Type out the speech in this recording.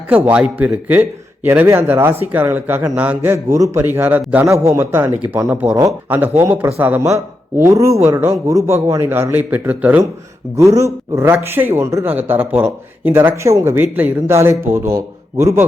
வாய்ப்பு இருக்கு. எனவே அந்த ராசிக்காரங்களுக்காக நாங்கள் குரு பரிகார தன ஹோமத்தை அன்னைக்கு பண்ண போகிறோம். அந்த ஹோம பிரசாதமாக ஒரு வருடம் குரு பகவானின் அருளை பெற்றுத்தரும் குரு ரக்ஷை ஒன்று நாங்கள் தரப்போகிறோம். இந்த ரக்ஷை உங்கள் வீட்டில் இருந்தாலே போதும், குரு.